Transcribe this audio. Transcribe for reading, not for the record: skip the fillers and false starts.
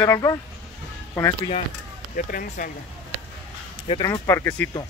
¿Hacer algo? Con esto ya traemos algo. Ya traemos parquecito.